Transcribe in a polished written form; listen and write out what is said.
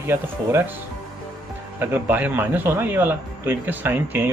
किया तो 4x, अगर बाहर माइनस हो ना ये वाला तो इनके साइन चेंज।